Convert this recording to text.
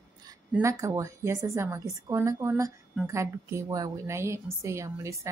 Nakawa yasaze amagezi goonagoona nga adhuka ewaibwe naye muzeeyi amulese.